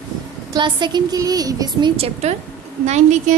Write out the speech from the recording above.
Class second के लिए EVS में चैप्टर 9 लेके।